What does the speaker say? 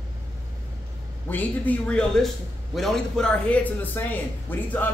We need to be realistic. We don't need to put our heads in the sand. We need to